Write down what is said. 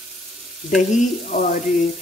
दही और